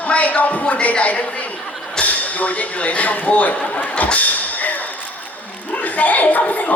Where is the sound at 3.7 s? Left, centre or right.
Left.